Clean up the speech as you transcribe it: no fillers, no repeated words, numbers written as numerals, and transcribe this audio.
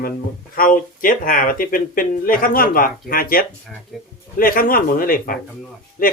มันเข้า 75 ว่าที่เป็นเลขคำนวณบ่ 57 57 เลขคำนวณบ่หรือเลขฝัน เลขคำนวณ เลข